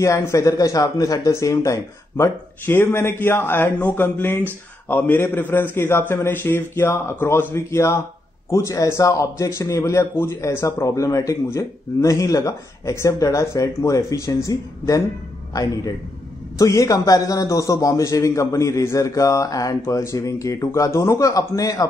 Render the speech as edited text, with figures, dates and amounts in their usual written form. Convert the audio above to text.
And feather का sharpness at the same time. But shave मैंने किया, I had no complaints. और मेरे प्रेफरेंस के हिसाब से मैंने शेव किया, अक्रॉस भी किया, कुछ ऐसा ऑब्जेक्शनेबल या कुछ ऐसा प्रॉब्लमेटिक मुझे नहीं लगा, except that I felt more efficiency than I needed. तो ये कंपैरिजन है दोस्तों बॉम्बे shaving company razor का and Perl shaving K2 का। दोनों का अपने।